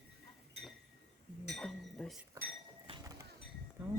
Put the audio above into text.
Ну, там бесідка. Там.